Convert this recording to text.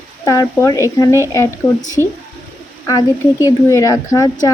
তারপর এখানে অ্যাড করছি আগে থেকে ধুয়ে রাখা।